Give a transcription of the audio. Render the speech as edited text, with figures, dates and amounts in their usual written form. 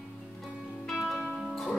こ